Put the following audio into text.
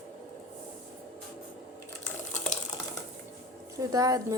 So ಇದಾದ್ಮೇಲೆ.